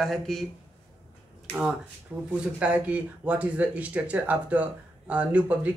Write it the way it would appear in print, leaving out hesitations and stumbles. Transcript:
है कि what is the structure of the new public.